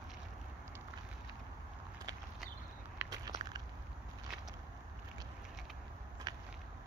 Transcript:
(no speech)